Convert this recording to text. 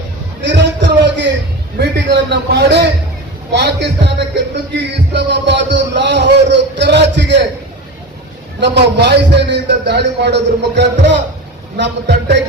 ನಿರಂತರವಾಗಿ ಮೀಟಿಂಗ್ಗಳನ್ನ ಮಾಡಿ ಪಾಕಿಸ್ತಾನಕ್ಕೆ ನುಗ್ಗಿ ಇಸ್ಲಾಮಾಬಾದ್, ಲಾಹೋರ್, ಕರಾಚಿಗೆ ನಮ್ಮ ವಾಯುಸೇನೆಯಿಂದ ದಾಳಿ ಮಾಡೋದ್ರ ಮುಖಾಂತರ ನಮ್ಮ ತಂಟೆಗೆ.